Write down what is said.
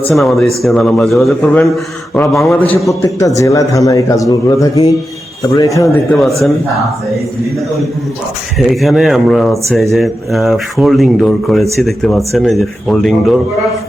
আমাদের স্ক্রিনে নাম্বার যোগাযোগ করবেন। আমরা বাংলাদেশের প্রত্যেকটা জেলায় থানায় এই কাজগুলো করে থাকি। তারপরে এখানে দেখতে পাচ্ছেন, এখানে আমরা হচ্ছে এই যে ফোল্ডিং ডোর করেছি, দেখতে পাচ্ছেন এই যে ফোল্ডিং ডোর।